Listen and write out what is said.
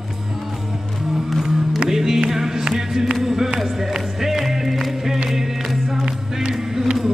Lately I'm just into verse that's dedicated to something new.